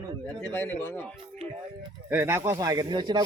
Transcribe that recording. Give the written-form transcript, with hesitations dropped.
నా కోసం ఆగారు. నేను వచ్చి.